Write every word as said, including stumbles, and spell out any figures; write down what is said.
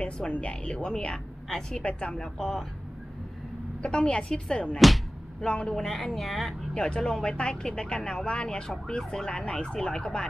เป็นส่วนใหญ่ หรือว่ามีอาชีพประจำแล้วก็ ก็ต้องมีอาชีพเสริมนะ ลองดูนะอันเนี้ยเดี๋ยวจะลงไว้ใต้คลิปแล้วกันนะว่าเนี้ย Shopee ซื้อร้านไหน สี่ร้อย กว่าบาท